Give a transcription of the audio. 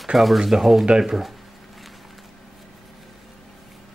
Covers the whole diaper.